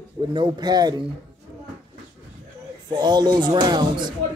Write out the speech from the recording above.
with no padding for all those rounds.